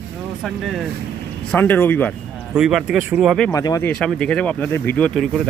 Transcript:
Sunday. Sunday, রবিবার। রবিবার থেকে শুরু হবে। মাঝে মাঝে এসে আমি দেখে যাবো, আপনাদের ভিডিও তৈরি করে।